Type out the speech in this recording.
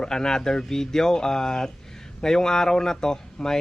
Another video at ngayong araw na to may